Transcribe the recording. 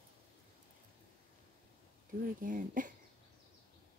Do it again.